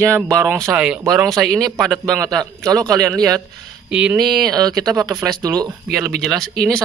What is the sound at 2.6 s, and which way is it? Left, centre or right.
Speech, right.